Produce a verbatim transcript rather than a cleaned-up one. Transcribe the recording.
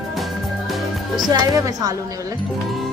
तुसी आए हुए मैं साल होने वाले।